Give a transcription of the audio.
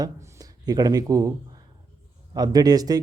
ఇక్కడ మీకు అప్డేట్ చేస్తే.